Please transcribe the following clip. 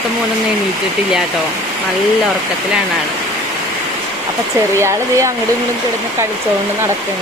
മോനൊന്നും എണീറ്റിട്ടില്ല കേട്ടോ, നല്ല ഉറക്കത്തിലാണ് ആള്. അപ്പൊ ചെറിയ ആള് ദേ അങ്ങോട്ടും ഇങ്ങോട്ടും കിടന്ന് കളിച്ചോണ്ട് നടക്കുന്നു.